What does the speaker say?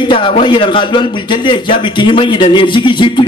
Waa jedhan kaalluun bulchallee ijaa bittinii man jedhan eersigi isiittu.